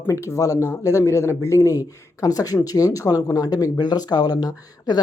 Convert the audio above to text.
ఇవ్వాలన్నా, లేదా మీరు ఏదైనా బిల్డింగ్ని కన్స్ట్రక్షన్ చేయించుకోవాలనుకున్నా, అంటే మీకు బిల్డర్స్ కావాలన్నా, లేదా.